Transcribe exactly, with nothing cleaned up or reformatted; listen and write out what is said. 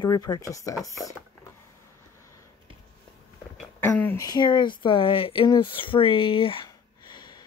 To repurchase this. And here is the Innisfree.